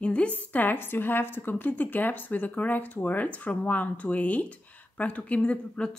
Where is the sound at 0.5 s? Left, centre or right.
Left.